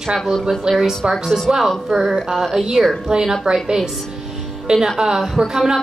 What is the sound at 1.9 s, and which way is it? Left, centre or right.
A woman's voice, centre.